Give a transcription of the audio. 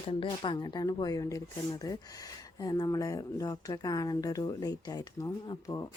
ഉണ്ട്. അപ്പോൾ അങ്ങോട്ടാണ് പോയിക്കൊണ്ടിരിക്കുന്നത്. നമ്മൾ ഡോക്ടറെ കാണേണ്ട ഒരു ഡേറ്റ് ആയിരുന്നു. അപ്പോൾ.